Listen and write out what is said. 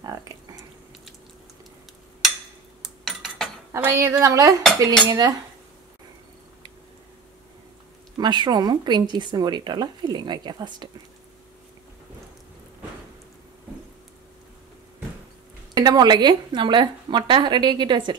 Okay, അപ്പോൾ ഇത് നമ്മൾ ഫില്ലിങ്ങിന് മഷ്റൂമും ക്രീം ചീസും കൂടിയിട്ടുള്ള ഫില്ലിങ് വയ്ക്കാം ഫസ്റ്റ്. ഇതിന്റെ മുകളിലേക്ക് നമ്മൾ മുട്ട റെഡിയാക്കിയിട്ട് വെച്ചിട്ടില്ല.